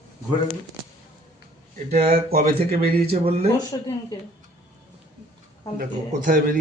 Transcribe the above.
ঘুরে এটা কবে থেকে বেরিয়েছে বললে? পরশু দিনকে। দেখো কোথায় বেরিয়ে।